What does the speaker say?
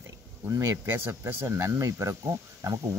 உண்மையை பேச பேச நன்மை பிறக்கும் நமக்கு.